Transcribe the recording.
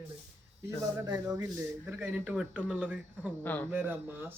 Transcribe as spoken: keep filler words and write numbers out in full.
ഈ പറഞ്ഞ ഡയലോഗ് ഇല്ലേ, ഇതിന് കഴിഞ്ഞിട്ട് വെട്ടും എന്നുള്ളത് ഒന്നര മാസം.